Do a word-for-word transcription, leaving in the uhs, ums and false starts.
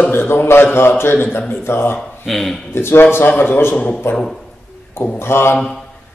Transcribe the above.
Ve dong lai kha training kan nei ta. Ti chuan sang ka zo som ruk paruk kum khan.